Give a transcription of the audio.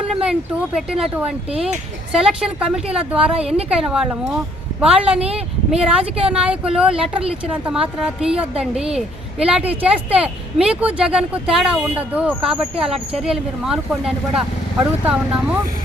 Government పెట్టినటువంటి selection కమిటీల ద్వారా ఎన్నికైన వాళ్ళము. వాళ్ళని మీ రాజకీయ నాయకులు లెటర్లు ఇచ్చినంత మాత్రాన తీయొద్దండి. ఇలాంటివి చేస్తే మీకు జగన్కు తేడా ఉండదు. కాబట్టి అలాంటి చర్యలు మీరు మానుకోండి అని కూడా అడుగుతా ఉన్నాము.